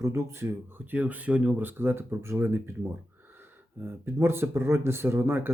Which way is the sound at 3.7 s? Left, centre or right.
Right.